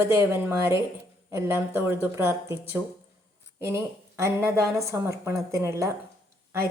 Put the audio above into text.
ദേവന്മാരെ എല്ലാം തൊഴുതു പ്രാർത്ഥിച്ചു. ഇനി അന്നദാന സമർപ്പണത്തിനുള്ള അരി.